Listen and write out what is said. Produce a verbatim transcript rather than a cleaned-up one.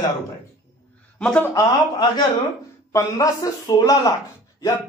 हजार रुपए। मतलब आप अगर पंद्रह से सोलह लाख या।